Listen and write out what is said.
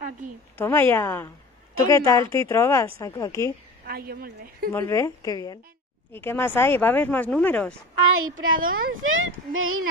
Aquí. Toma ya. ¿Tú qué tal te trobes aquí? Ah, jo molt bé. Molt bé, qué bien. ¿Y qué más hay? ¿Va a haber más números? Hay Prado 11, Veïna.